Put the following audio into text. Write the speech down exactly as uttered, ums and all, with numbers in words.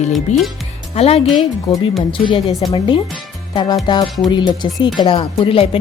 జిలేబీ, అలాగే గోబీ మంచూరియా చేసామండి. తర్వాత పూరీలు వచ్చేసి ఇక్కడ పూరీలు అయిపోయినాయి.